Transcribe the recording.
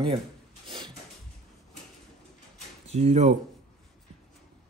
面，鸡肉。